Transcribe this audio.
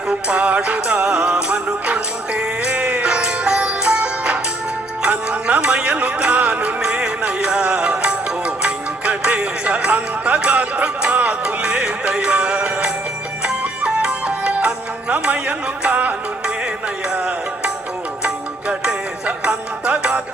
పాడుదామనుకుంటే అన్నమయను కాను నేనయ్యా, ఓ వెంకటేశ అంతగాత్రం నాకు లేదయ్యా. అన్నమయను కాను నేనయ్యా, ఓ వెంకటేశ అంతగాత్రం.